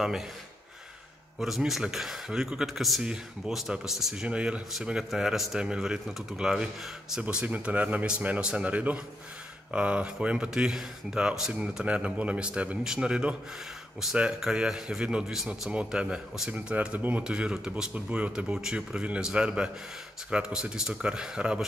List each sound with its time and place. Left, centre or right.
1.4 s speech: centre